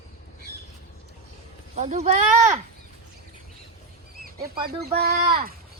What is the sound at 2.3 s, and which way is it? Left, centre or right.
Speech, centre.